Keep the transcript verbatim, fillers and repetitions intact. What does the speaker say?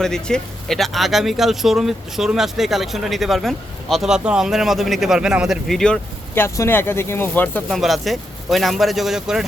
দিচ্ছি। এটা আগামীকাল শোরুমে শোরুমে আসলে এই কালেকশনটা নিতে পারবেন, অথবা আপনার অনলাইনের মাধ্যমে নিতে পারবেন। আমাদের ভিডিওর ক্যাপশনে একাধিক imo WhatsApp number আছে, ওই নাম্বারে যোগাযোগ করে।